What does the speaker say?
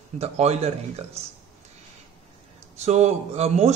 The Euler angles. So most